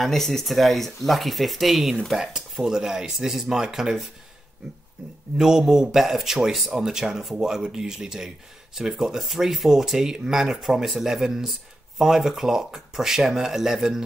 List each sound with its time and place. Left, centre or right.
0.0 s a man's voice: centre
5.4 s a man's voice: centre